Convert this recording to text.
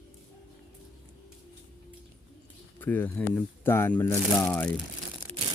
เพื่อให้น้ำตาลมันละลาย